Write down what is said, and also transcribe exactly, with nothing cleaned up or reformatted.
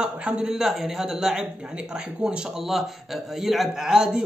والحمد لله يعني هذا اللاعب يعني راح يكون ان شاء الله يلعب عادي.